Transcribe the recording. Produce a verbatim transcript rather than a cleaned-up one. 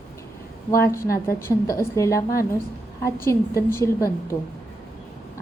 वाचनाचा छंद असलेला माणूस हा चिंतनशील बनतो.